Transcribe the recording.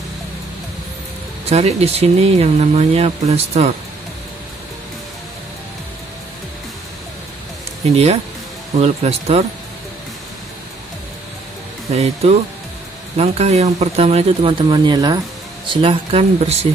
Cari di sini yang namanya Play Store. Ini dia Google Play Store. Yaitu langkah yang pertama itu teman-teman ialah silahkan bersihkan.